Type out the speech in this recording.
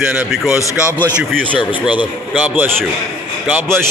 Dinner because God bless you for your service, brother. God bless you. God bless.